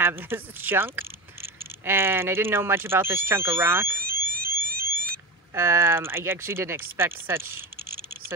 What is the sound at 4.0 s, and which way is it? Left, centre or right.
Fire alarm, right.